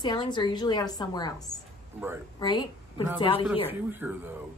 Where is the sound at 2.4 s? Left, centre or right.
Centre.